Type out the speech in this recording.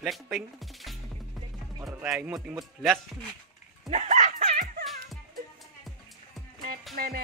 Blackpink. Ora imut-imut blas. Nenek.